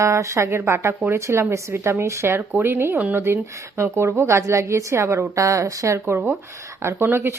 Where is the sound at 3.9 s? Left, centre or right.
Right.